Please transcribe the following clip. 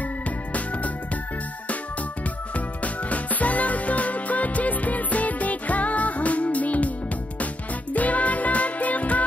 सनम तुमको जिस दिन से देखा हमने, दीवाना दिल।